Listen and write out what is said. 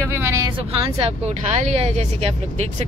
अभी मैंने सुभान साहब को उठा लिया है, जैसे कि आप लोग देख सकते।